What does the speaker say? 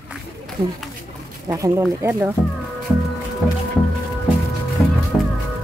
Dak henlo le-etlo.